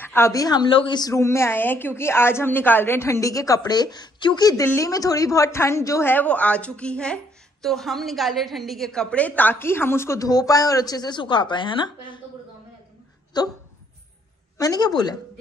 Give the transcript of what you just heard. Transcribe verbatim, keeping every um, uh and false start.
अभी हम लोग इस रूम में आए हैं क्योंकि आज हम निकाल रहे हैं ठंडी के कपड़े, क्योंकि दिल्ली में थोड़ी बहुत ठंड जो है वो आ चुकी है, तो हम निकाल रहे हैं ठंडी के कपड़े ताकि हम उसको धो पाए और अच्छे से सुखा पाए, है ना? पर हम तो गुड़गांव में रहते हैं। तो मैंने क्या बोला?